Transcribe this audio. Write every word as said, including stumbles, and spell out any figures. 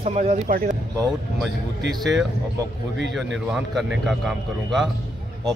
Samajwadi party बहुत मजबूती से और बखूबी जो निर्वहन करने का काम करूंगा। और।